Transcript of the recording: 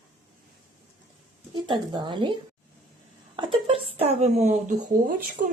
І так далі. А тепер ставимо в духовочку.